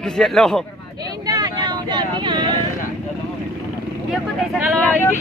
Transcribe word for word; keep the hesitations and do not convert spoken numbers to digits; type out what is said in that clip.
Kesiat lo. Indahnya. Dia pun tak Kalau ini.